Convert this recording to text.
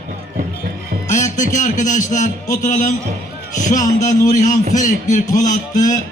Ayaktaki arkadaşlar oturalım. Şu anda Nurihan Ferek bir kol attı.